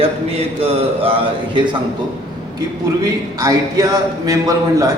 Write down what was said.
यात मी एक हे सांगतो की पूर्वी ITI member म्हणला.